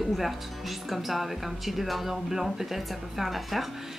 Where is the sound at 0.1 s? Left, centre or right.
Centre.